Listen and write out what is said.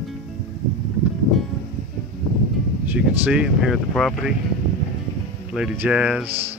As you can see, I'm here at the property. Lady Jazz.